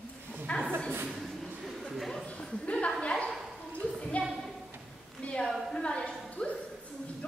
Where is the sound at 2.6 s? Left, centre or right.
Left.